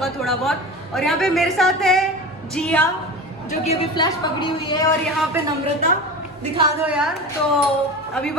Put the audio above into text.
थोड़ा बहुत। और यहाँ पे मेरे साथ है जिया जो कि अभी फ्लैश पकड़ी हुई है, और यहाँ पे नम्रता, दिखा दो यार। तो अभी।